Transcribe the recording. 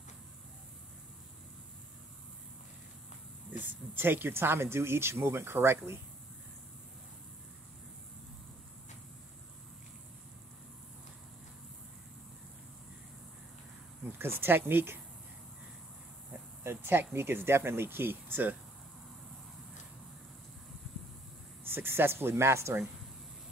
Is take your time and do each movement correctly. Because technique is definitely key to successfully mastering.